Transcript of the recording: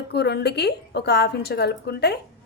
రెండుకి ఒక half inch కలుపుకుంటే.